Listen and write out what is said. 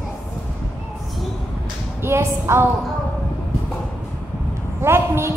Years old. Let me.